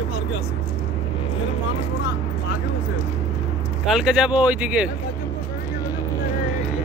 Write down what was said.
কালকে যাব ওইদিকে।